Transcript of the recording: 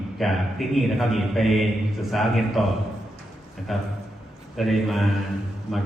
จากที่นี่นะครับนี่ไปศึกษาเรียนต่อ นะครับ ก็ได้มา